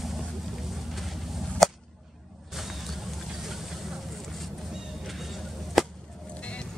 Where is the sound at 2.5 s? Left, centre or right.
Centre.